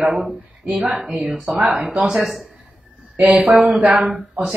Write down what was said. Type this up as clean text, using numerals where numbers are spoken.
Raúl iba y los tomaba. Entonces, fue un gran, o sea,